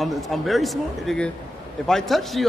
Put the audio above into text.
I'm very smart, nigga. If I touch you,